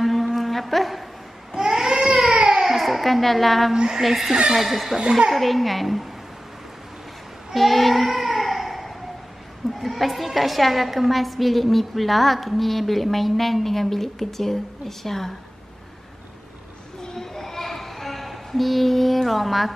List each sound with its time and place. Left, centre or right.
0.0 s a sound: centre
1.5 s babbling: centre
2.2 s a sound: right
2.7 s a woman's voice: centre
3.7 s a woman's voice: right
4.0 s a woman's voice: centre
7.5 s child singing: centre
9.8 s a woman's voice: centre
17.2 s a sound: centre
19.2 s a woman's voice: centre